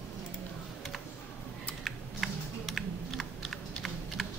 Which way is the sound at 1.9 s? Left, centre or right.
Centre.